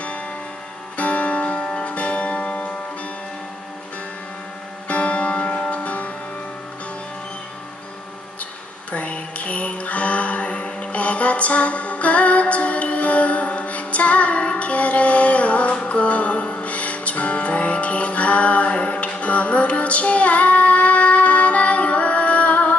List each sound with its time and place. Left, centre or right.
0.9 s guitar: left
1.9 s music: left
4.8 s music: left
8.9 s music: left